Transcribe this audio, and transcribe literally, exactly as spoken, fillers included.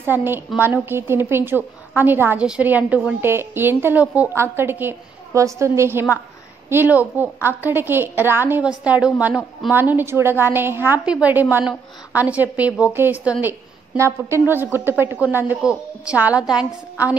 పాయసాన్ని మనుకి తినిపించు అని రాజేశ్వరి అంటూ ఉంటే ఇంతలోపు అక్కడికి వస్తుంది హిమ. ఈలోపు అక్కడికి రానే వస్తాడు మను. మనుని చూడగానే హ్యాపీ బర్త్డే మను అని చెప్పి బొకే ఇస్తుంది. నా పుట్టినరోజు గుర్తుపెట్టుకున్నందుకు చాలా thanks అని.